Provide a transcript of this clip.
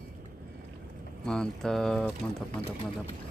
Mantap, mantap, mantap, mantap.